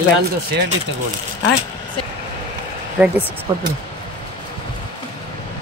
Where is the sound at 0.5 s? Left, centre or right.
Right.